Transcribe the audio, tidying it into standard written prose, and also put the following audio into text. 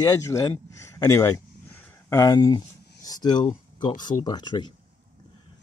Edge then. Anyway, and still got full battery.